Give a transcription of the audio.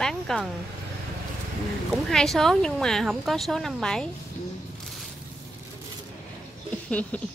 Bán cần. Cũng hai số nhưng mà không có số 57.